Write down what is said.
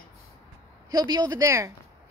He'll be over there.